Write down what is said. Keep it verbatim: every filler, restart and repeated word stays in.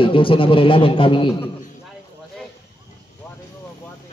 Jersey number eleven coming in.